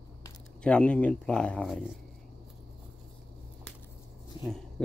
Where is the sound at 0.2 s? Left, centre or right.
Centre.